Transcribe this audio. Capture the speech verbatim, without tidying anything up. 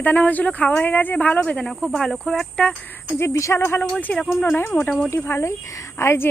বেদানা হয়েছিল, খাওয়া হয়ে গেছে। ভালো বেদানা, খুব ভালো। খুব একটা যে বিশাল ভালো বলছি এরকমটা নয়, মোটামুটি ভালোই। আর যে।